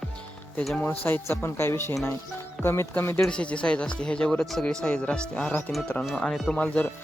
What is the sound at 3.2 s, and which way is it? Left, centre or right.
Speech, left.